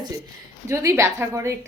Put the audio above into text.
যদি ব্যথা করে।